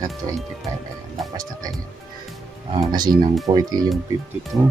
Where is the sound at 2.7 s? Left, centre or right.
Centre.